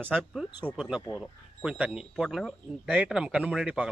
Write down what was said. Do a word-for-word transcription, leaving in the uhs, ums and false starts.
சர்ப்பு soap இருந்தால் போதும். கொஞ்சம் தண்ணி போட்டோன்னா டைரெக்டாக நம்ம கண்ணு முன்னாடி பார்க்கலாம்.